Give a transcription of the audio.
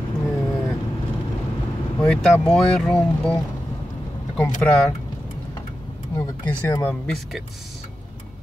Ahorita voy rumbo a comprar lo que aquí se llaman biscuits.